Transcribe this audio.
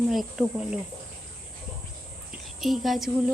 একটু বলো। এই গাছগুলো।